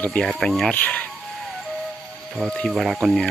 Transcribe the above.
दिया है तैयार, बहुत ही बड़ा कुन्नी।